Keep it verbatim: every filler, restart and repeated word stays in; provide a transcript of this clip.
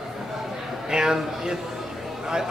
And it, I,